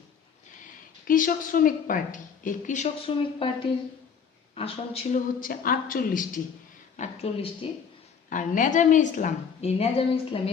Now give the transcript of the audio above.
কৃষক শ্রমিক পার্টি, এই কৃষক শ্রমিক পার্টির আসন ছিল হচ্ছে 48টি। আর নেজামে ইসলাম, এই নেজামে ইসলাম।